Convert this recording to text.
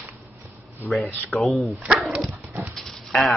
Rascal.